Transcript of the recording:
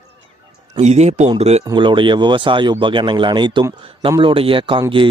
இதே போன்று உங்களுடைய விவசாய உபகரணங்கள் அனைத்தும் நம்மளுடைய காங்கேய.